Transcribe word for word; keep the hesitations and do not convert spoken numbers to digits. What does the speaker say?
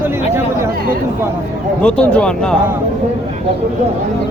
নতুন জোয়ান না?